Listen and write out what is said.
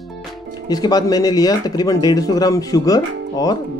इसके बाद मैंने लिया तकरीबन 150 ग्राम शुगर और